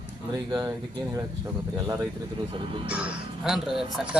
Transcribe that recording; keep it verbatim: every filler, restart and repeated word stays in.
ಅಂದ್ರೆ ಈಗ ಇದಕ್ಕೆ ಏನು ಹೇಳಕ್ಕೆ ಇಷ್ಟಪಡ್ತಾರೆ ಎಲ್ಲ ರೈತರಿದ್ರು ಸದುಪಯೋಗ ತಗೋಬೇಕು? ಹಾಂ ರೀ, ಸರ್ಕಾರ.